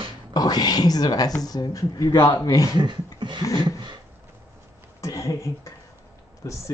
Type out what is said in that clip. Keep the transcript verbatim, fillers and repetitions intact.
Okay, Sebastian, you got me. Dang. The